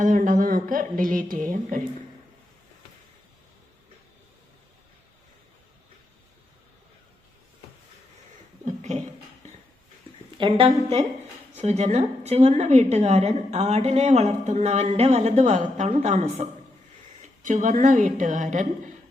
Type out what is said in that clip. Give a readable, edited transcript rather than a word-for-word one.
അതുകൊണ്ട് അത് നമുക്ക് ഡിലീറ്റ് ചെയ്യാൻ കഴിയും. ഓക്കെ, രണ്ടാമത്തെ സൂചന, ചുവന്ന വീട്ടുകാരൻ ആടിനെ വളർത്തുന്നവന്റെ വലതുഭാഗത്താണ് താമസം. ചുവന്ന വീട്ടുകാരൻ